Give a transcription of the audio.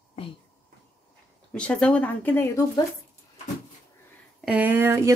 اهي. مش هزود عن كده، يا دوب بس. يا.